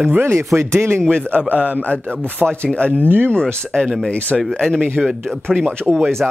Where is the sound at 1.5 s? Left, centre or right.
Right.